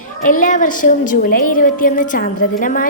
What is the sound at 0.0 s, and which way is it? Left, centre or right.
A woman's voice, left.